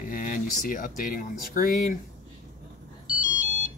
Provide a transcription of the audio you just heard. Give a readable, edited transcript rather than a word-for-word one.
And you see it updating on the screen.